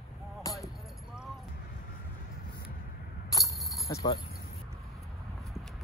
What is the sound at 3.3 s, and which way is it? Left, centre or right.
Keys jangling, centre.